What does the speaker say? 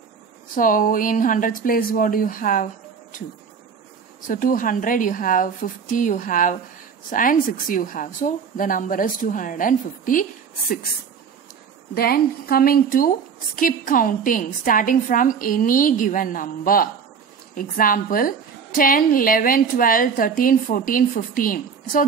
So in hundreds place, what do you have? 2. So 200 you have, 50 you have, and 6 you have. So the number is 256. Then coming to skip counting, starting from any given number. Example, 10, 11, 12, 13, 14, 15. So